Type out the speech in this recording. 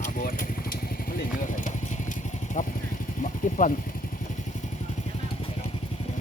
โบสมันเล่นเรื่องอะไร ครับ กิฟฟัน.